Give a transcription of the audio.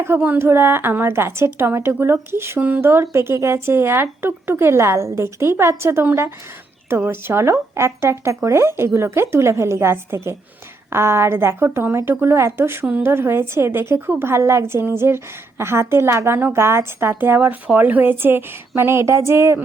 দেখো বন্ধুরা, আমার গাছের টমেটোগুলো কি সুন্দর পেকে গেছে আর টুকটুকে লাল, দেখতেই পাচ্ছ তোমরা। তো চলো একটা একটা করে এগুলোকে তুলে ফেলি গাছ থেকে। আর দেখো টমেটোগুলো এত সুন্দর হয়েছে, দেখে খুব ভাল লাগছে। নিজের হাতে লাগানো গাছ, তাতে আবার ফল হয়েছে, মানে এটা যে